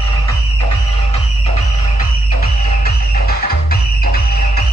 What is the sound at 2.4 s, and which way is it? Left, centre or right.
Music, left.